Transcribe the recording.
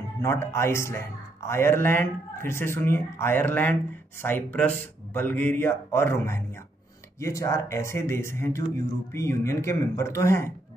Not Iceland, Ireland, फिर से सुनिए, आयरलैंड, साइप्रस, बल्गेरिया और रोमानिया, ये चार ऐसे देश हैं जो यूरोपीय यूनियन के मेंबर तो हैं।